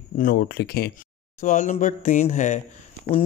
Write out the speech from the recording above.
Note लिखें। सवाल number 3 है,